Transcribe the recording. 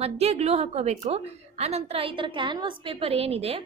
ಮಧ್ಯೆ ಗ್ಲೂ ಹಾಕೋಬೇಕು. ಆನಂತರ ಈ ಥರ ಕ್ಯಾನ್ವಾಸ್ ಪೇಪರ್ ಏನಿದೆ.